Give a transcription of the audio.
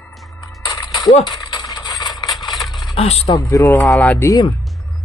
Wah. Astagfirullahaladzim.